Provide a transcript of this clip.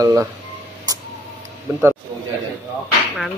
Alah. Bentar.